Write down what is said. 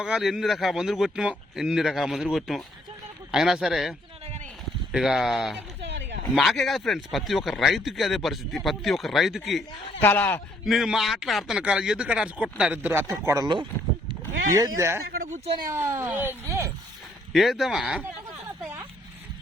రోగాలు ఎన్ని రకాల మందులు కొట్టినామో, ఎన్ని రకాల మందులు కొట్టినామో అయినా సరే ఇక మాకే కాదు ఫ్రెండ్స్, ప్రతి ఒక్క రైతుకి అదే పరిస్థితి. ప్రతి ఒక్క రైతుకి చాలా నేను మాట్లాడుతున్నా కాల ఎందుకు అరుచుకుంటున్నారు ఇద్దరు అత్త కోడళ్ళు. ఏందే? అక్కడ కూర్చోనేమో. ఏందమ్మా?